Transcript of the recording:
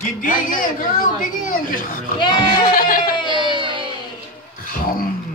You dig in, girl, dig in. Just Yay!